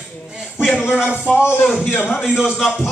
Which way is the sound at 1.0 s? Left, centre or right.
Centre.